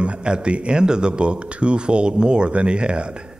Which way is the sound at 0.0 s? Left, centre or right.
Right.